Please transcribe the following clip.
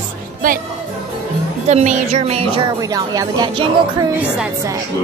But the major, we don't. Yeah, we got Jingle Cruise, that's it.